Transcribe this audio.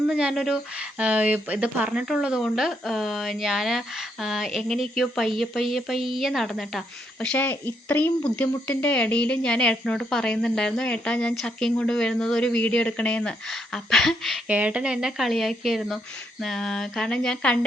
ഞാനൊരു ഇത് പറഞ്ഞിട്ടുള്ളത് കൊണ്ട് ഞാൻ എങ്ങനെയൊക്കെയോ പയ്യെ പയ്യെ പയ്യെ നടന്നിട്ടാ. പക്ഷേ ഇത്രയും ബുദ്ധിമുട്ടിന്റെ ഇടയിൽ ഞാൻ ഏട്ടനോട് പറയുന്നുണ്ടായിരുന്നു, ഏട്ടാ ഞാൻ ചക്കയും കൊണ്ട് വരുന്നത് ഒരു വീഡിയോ എടുക്കണേന്ന്. അപ്പം ഏട്ടൻ എന്നെ കളിയാക്കിയായിരുന്നു. കാരണം ഞാൻ കണ്ട.